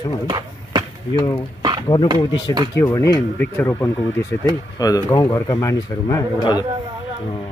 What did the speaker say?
है। यो गर्नुको उद्देश्य चाहिँ के हो भने वृक्षारोपणको उद्देश्य चाहिँ गाउँघरका मानिसहरूमा एउटा।